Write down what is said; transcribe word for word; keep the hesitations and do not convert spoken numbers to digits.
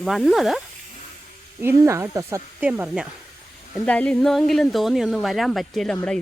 വന്നത് ഇന്നാ കേട്ടോ, സത്യം പറഞ്ഞാൽ. എന്തായാലും ഇന്നെങ്കിലും തോന്നി ഒന്ന് വരാൻ പറ്റിയല്ലോ നമ്മുടെ.